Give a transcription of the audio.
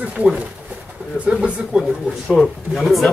Беззаконня. Це беззаконня, хлопці. Що? Я не